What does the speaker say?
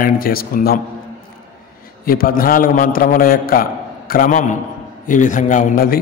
చేసుకుందాం. ఈ 14 మంత్రముల యొక్క క్రమం ఈ విధంగా ఉన్నది.